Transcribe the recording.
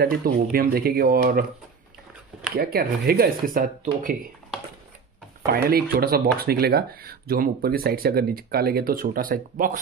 जाती है तो वो भी हम देखेंगे और क्या क्या रहेगा इसके साथ। तो ओके, फाइनली एक छोटा सा बॉक्स निकलेगा जो हम ऊपर की साइड से अगर निकालेंगे तो छोटा सा एक बॉक्स।